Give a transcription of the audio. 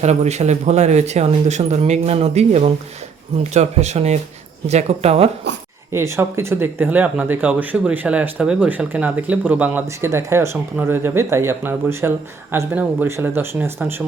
এছাড়া বরিশালের ভোলায় রয়েছে অনিন্দ্য সুন্দর মেঘনা নদী এবং চরফ্যাশনের জ্যাকব টাওয়ার। এই সব কিছু দেখতে হলে আপনাদেরকে অবশ্যই বরিশালে আসতে হবে। বরিশালকে না দেখলে পুরো বাংলাদেশকে দেখায় অসম্পূর্ণ রয়ে যাবে। তাই আপনারা বরিশাল আসবেন এবং বরিশালের দর্শনীয় স্থান।